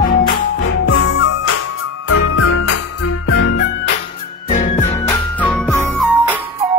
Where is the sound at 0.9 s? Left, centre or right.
Left.